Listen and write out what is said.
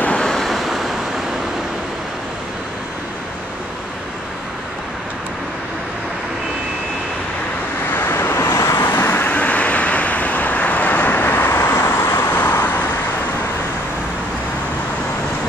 (no speech)